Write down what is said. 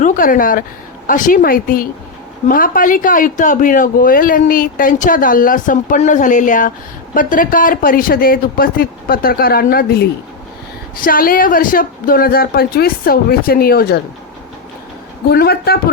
करणार, अशी माहिती महापालिका आयुक्त अभिनव गोयल यांनी त्यांच्या दालनात संपन्न झालेल्या पत्रकार परिषदेत उपस्थित पत्रकारांना दिली. शालेय वर्ष 2025-26चे नियोजन, गुणवत्तापूर्ण.